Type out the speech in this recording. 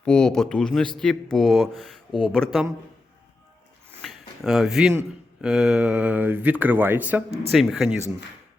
По потужності, по обертам. Він відкривається, цей механізм.